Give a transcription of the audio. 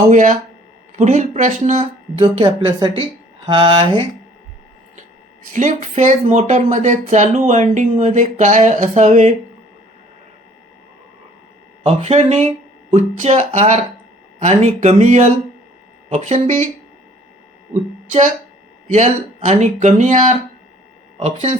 पाहूया पुढील प्रश्न, जो की आपल्यासाठी हा आहे. स्लिप्ड फेज मोटरमध्ये चालू वाइंडिंगमध्ये काय असावे? ऑप्शन ए, उच्च आर आणि कमी L. Option बी, उच्च एल आणि कमी आर. ऑप्शन.